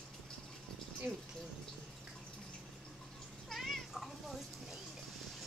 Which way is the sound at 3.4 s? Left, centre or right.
Centre.